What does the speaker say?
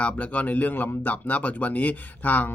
ครับแล้วก็ในเรื่องลำดับณปัจจุบันนี้ทาง